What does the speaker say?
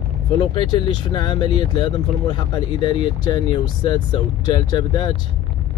في الوقيته اللي شفنا عملية الهدم في الملحقه الإدارية الثانية والسادسه والثالثة بدات.